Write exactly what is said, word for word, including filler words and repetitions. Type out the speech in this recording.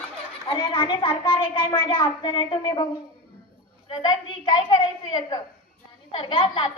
अरे राणे सरकार, हे काय माझ्या हातचं नाही, तुम्ही बघून. प्रधानजी, काय करायचं याचं? राणी सरकार. लात.